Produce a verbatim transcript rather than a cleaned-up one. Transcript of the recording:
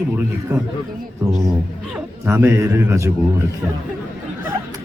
모르니까 또 남의 애를 가지고 이렇게.